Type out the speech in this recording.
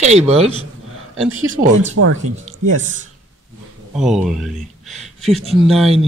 Cables and he's working. It's working, yes. Only 59.